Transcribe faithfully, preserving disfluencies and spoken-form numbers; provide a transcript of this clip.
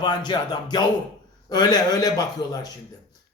Yabancı adam, gavur. Öyle öyle bakıyorlar şimdi.